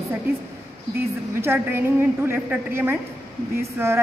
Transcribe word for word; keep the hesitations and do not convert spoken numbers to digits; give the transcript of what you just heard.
That is these which are draining into left atrium and this uh,